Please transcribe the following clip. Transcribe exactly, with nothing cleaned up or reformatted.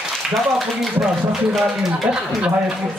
जब पुगिन्छ ससुराली यति भए।